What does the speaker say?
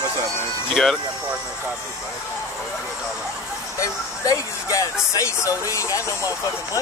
What's up, man? You got it? They just gotta say so. They ain't got no motherfucking money.